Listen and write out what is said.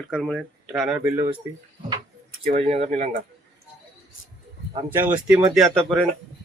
कलमुळे, राहणार बेल्ल वस्ती, शिवाजीनगर, निलंगा. आमच्या वस्तीमध्ये आतापर्यंत